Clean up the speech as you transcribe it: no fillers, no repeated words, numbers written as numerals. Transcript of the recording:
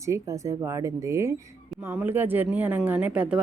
కాసేపు ఆడింది. మామూలుగా జర్నీ అనగానే పెద్ద.